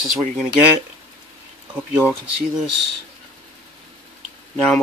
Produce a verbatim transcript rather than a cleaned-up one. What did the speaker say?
This is what you're gonna get. Hope you all can see this. Now I'm